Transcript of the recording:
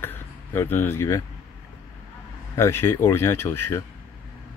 Gördüğünüz gibi her şey orijinal çalışıyor.